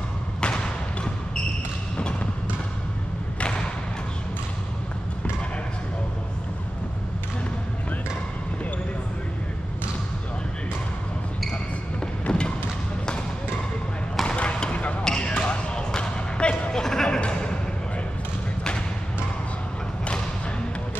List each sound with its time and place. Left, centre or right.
12.3 s thump: left
14.2 s basketball bounce: left
15.0 s basketball bounce: left
16.8 s music: centre